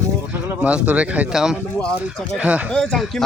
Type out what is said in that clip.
মাছ ধরে খাইতাম। হ্যাঁ।